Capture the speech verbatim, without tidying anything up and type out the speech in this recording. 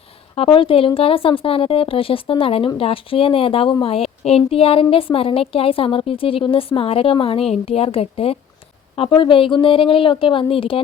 അപ്പോൾ തെലുങ്കാന സംസ്ഥാനത്തെ പ്രശസ്ത നടനും രാഷ്ട്രീയ നേതാവുമായ എൻ ടി ആറിന്റെ സ്മരണയ്ക്കായി സമർപ്പിച്ചിരിക്കുന്ന സ്മാരകമാണ് N T R Ghat. അപ്പോൾ വൈകുന്നേരങ്ങളിലൊക്കെ വന്നിരിക്കാൻ.